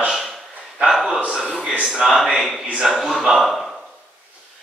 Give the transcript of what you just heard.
Tako sa druge strane i za kurban.